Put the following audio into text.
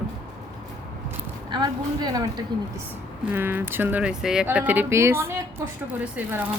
আমার বোন রে একটা কিনে দিছি। সুন্দর হয়েছে এই একটা থ্রি পিস। অনেক কষ্ট করেছে এবার আমার।